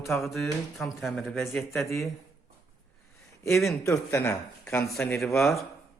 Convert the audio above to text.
Otağıdır, tam təmirli vəziyyətdədir. Evin 4 dənə kondisioneri var.